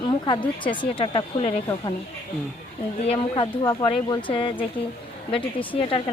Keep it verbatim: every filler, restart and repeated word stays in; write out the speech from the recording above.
মুখ হাত ধুচ্ছে, সোয়েটারটা খুলে রেখে ওখানে দিয়ে মুখ হাত ধোয়া পরেই বলছে যে কি, বেটি, তুই সোয়েটার।